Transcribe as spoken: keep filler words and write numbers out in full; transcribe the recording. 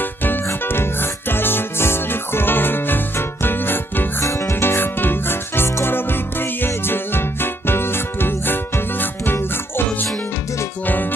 Пых-пых, тащится легко. Пых-пых, пых-пых, скоро мы приедем. Пых-пых, пых-пых, очень далеко.